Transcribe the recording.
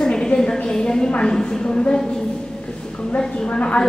Vedendo che gli animali si convertivano.